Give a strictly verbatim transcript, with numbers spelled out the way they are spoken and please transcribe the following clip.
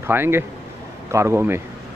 उठाएंगे कार्गो में।